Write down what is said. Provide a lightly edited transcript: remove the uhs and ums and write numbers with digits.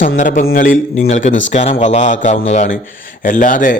സന്ദർഭങ്ങളിൽ നിങ്ങൾക്ക് നിസ്കാരം ഖളാ ആക്കാവുന്നതാണ്. അല്ലാതെ.